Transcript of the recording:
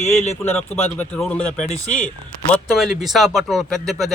ఏ లేకుండా రక్తపాతం పెట్టి రోడ్డు మీద పడేసి మొత్తం వెళ్ళి విశాఖపట్నంలో పెద్ద పెద్ద.